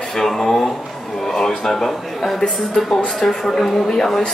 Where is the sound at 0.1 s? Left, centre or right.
Centre.